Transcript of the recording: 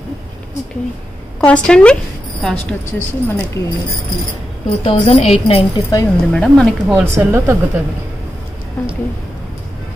Okay, cost అండి? Cost వచ్చేసి మనకి 2895 ఉంది మేడం. మనకి హోల్సేల్లో తగ్గుతుంది. ఓకే.